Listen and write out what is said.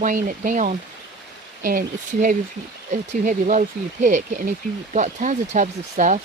Weighing it down, and it's too heavy load for you to pick. And if you've got tons of tubs of stuff,